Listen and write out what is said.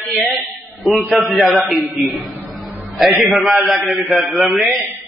है उन सबसे ज्यादा कीमती है। ऐसी फरमाया अल्लाह के नबी सल्लल्लाहु अलैहि वसल्लम ने।